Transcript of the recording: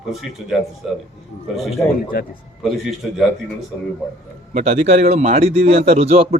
ಪರಿಶಿಷ್ಟ ಜಾತಿ, ಸಾರಿ, ಪರಿಶಿಷ್ಟ ಜಾತಿಗಳು ಸರ್ವೆ ಮಾಡ್ತಾರೆ. ಬಟ್ ಅಧಿಕಾರಿಗಳು ಮಾಡಿದ್ದೀವಿ ಅಂತ ರುಜುವಾಕ್ಬಿಟ್ಟು.